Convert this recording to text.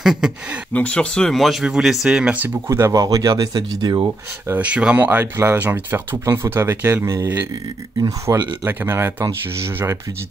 Donc sur ce, moi je vais vous laisser. Merci beaucoup d'avoir regardé cette vidéo. Je suis vraiment hype là, j'ai envie de faire tout plein de photos avec elle, mais une fois la caméra éteinte, j'aurais plus.